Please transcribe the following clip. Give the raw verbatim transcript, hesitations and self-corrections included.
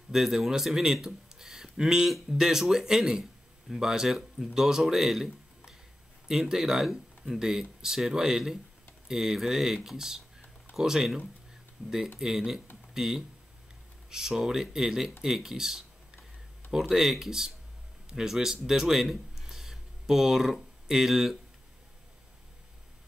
Desde uno hasta infinito. Mi d sub n va a ser dos sobre L integral de cero a L f de x coseno de n pi sobre L x por dx, eso es d sub n, por el.